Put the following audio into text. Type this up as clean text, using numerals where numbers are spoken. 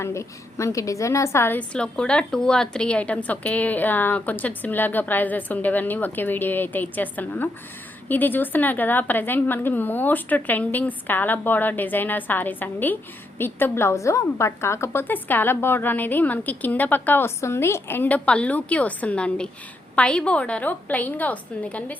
అండి. మనకి డిజైనర్ శారీస్లో కూడా 2 are 3 items ఒకే కొంచెం సిమిలర్గా ప్రైజెస్ ఉండేవన్నీ ఒకే వీడియో అయితే ఇచ్చేస్తున్నాను. ఇది చూస్తున్నారు కదా, ప్రజెంట్ మనకి most trending scallop border designer saris అండి, with blouse. But కాకపోతే స్కాలప్ బార్డర్ అనేది మనకి కింద పక్క వస్తుంది అండ్ పళ్ళుకి వస్తుందండి. పై బార్డరు ప్లెయిన్గా వస్తుంది, కనిపిస్తుంది.